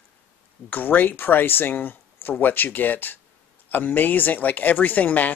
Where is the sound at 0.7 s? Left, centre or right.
Left.